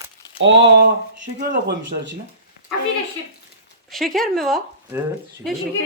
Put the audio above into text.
Aa, şeker de koymuşlar içine. Afiyet. Şeker mi var? Evet, şeker. Ne şeker?